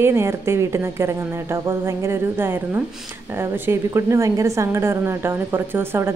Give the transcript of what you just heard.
നേരത്തെ വീട്ടിൽ നിന്നൊക്കെ ഇറങ്ങുന്നത് കേട്ടോ. അപ്പോൾ അത് ഭയങ്കര ഒരു ഇതായിരുന്നു. പക്ഷേ എബിക്കുട്ടിന് ഭയങ്കര സങ്കടമായിരുന്നു കേട്ടോ. അവന് കുറച്ച് ദിവസം അവിടെ.